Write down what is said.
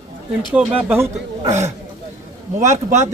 इनको मैं बहुत मुबारकबाद।